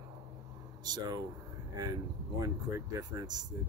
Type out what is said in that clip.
So, and one quick difference that